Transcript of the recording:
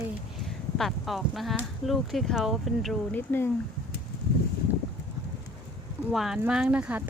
ๆ ตัดออกนะคะ ลูกที่เขาเป็นรูนิดนึง หวานมากนะคะ